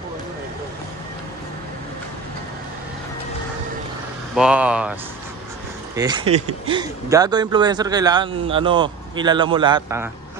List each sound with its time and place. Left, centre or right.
4.4 s speech: centre
5.9 s speech: centre